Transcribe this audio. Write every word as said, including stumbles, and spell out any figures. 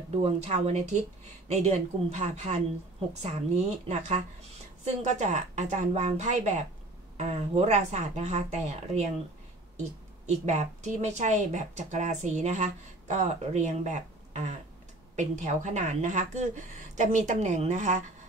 ดวงชาววันอาทิตย์ในเดือนกุมภาพันธ์หกสามนี้นะคะ ซึ่งก็จะอาจารย์วางไพ่แบบ โหราศาสตร์นะคะแต่เรียง อีกอีกแบบที่ไม่ใช่แบบจักรราศีนะคะก็เรียงแบบ เป็นแถวขนานนะคะคือจะมีตำแหน่งนะคะ